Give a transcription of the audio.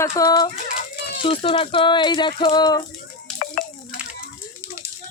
থাকো, সুস্থ থাকো। এই দেখো।